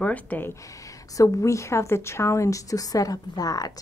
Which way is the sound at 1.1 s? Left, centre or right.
Left.